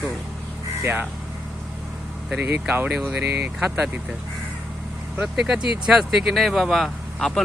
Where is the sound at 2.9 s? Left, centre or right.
Centre.